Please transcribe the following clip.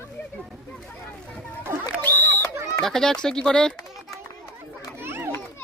দেখা যাক সে কি করে।